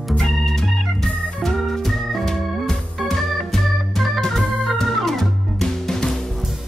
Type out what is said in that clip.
(no speech)